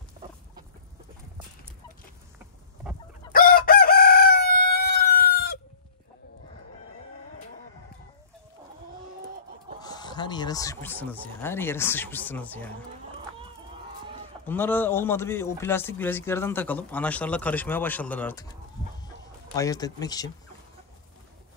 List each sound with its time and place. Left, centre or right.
3.3 s chicken: left
9.8 s speech: centre
14.4 s speech: centre
19.0 s chicken: centre